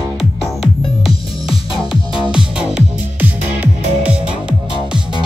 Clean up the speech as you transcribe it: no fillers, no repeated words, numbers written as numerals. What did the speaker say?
(no speech)